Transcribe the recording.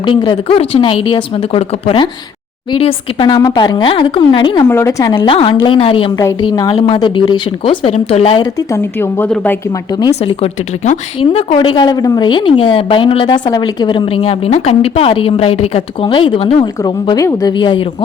அப்படிங்கிறதுக்கு ஒரு சின்ன ஐடியாஸ் வந்து கொடுக்க போகிறேன். வீடியோ ஸ்கிப் பண்ணாமல் பாருங்கள். அதுக்கு முன்னாடி நம்மளோட சேனலில் ஆன்லைன் ஆரி எம்ப்ராய்டரி 4 மாத டியூரேஷன் கோர்ஸ் வெறும் 999 ரூபாய்க்கு மட்டுமே சொல்லி கொடுத்துட்ருக்கோம். இந்த கோடைகால விடுமுறையை நீங்கள் பயனுள்ளதாக செலவழிக்க விரும்புறீங்க அப்படின்னா கண்டிப்பாக ஆரி எம்ப்ராய்டரி கற்றுக்கோங்க. இது வந்து உங்களுக்கு ரொம்பவே உதவியாக இருக்கும்.